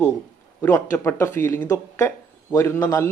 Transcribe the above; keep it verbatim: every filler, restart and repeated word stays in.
പോകും. ഒരു ഒറ്റപ്പെട്ട ഫീലിംഗ്, ഇതൊക്കെ വരുന്ന നല്ല.